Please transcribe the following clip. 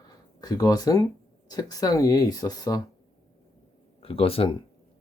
그것은 책상 위에 있었어. 그것은.